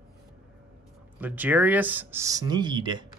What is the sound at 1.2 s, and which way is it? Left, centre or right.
Speech, centre.